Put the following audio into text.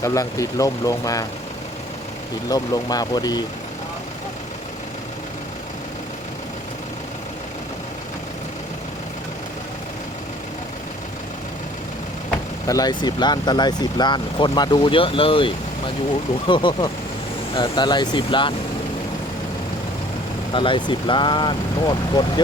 กำลังติดร่มลงมา ติดร่มลงมาพอดี ตะไล 10 ล้าน ตะไล 10 ล้าน คนมาดูเยอะเลย มาอยู่ดู ตะไล 10 ล้าน ตะไล 10 ล้าน โน่นคนเยอะ